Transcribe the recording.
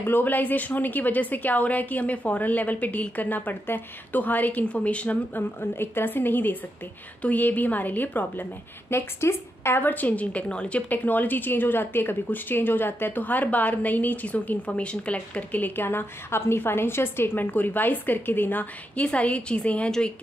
Globalisation होने की वजह से क्या हो रहा है कि हमें फॉरेन लेवल पे डील करना पड़ता है, तो हर एक इन्फॉर्मेशन हम एक तरह से नहीं दे सकते, तो ये भी हमारे लिए प्रॉब्लम है। Next is ever changing technology. अब टेक्नोलॉजी चेंज हो जाती है, कभी कुछ चेंज हो जाता है, तो हर बार नई नई चीज़ों की इन्फॉर्मेशन कलेक्ट करके लेके आना, अपनी फाइनेंशियल स्टेटमेंट को रिवाइज करके देना, ये सारी चीज़ें हैं जो एक